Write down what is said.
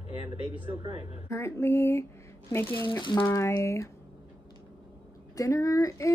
And the baby's still crying. Currently making my dinner.